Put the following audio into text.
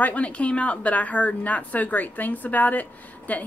Right when it came out, but I heard not so great things about it, that